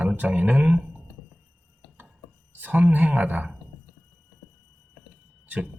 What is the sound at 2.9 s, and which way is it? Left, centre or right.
Speech, right.